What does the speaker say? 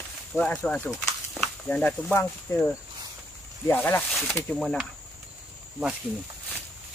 Beransur-ansur. Yang dah tumbang kita biarkanlah. Kita cuma nak kemas gini.